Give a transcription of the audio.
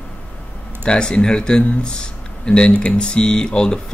Task inheritance, and then you can see all the